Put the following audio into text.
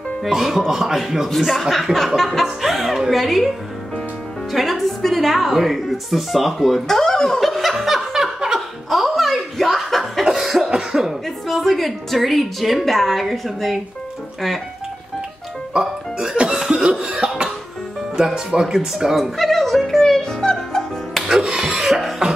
Ready? Oh, I know this. I can fucking smell it. Ready? Try not to spit it out. Wait, it's the sock one. Oh! Oh my god! It smells like a dirty gym bag or something. All right. That's fucking skunk. I got licorice.